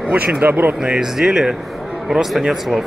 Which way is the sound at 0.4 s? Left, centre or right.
Right.